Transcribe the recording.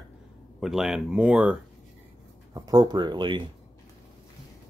Would land more appropriately.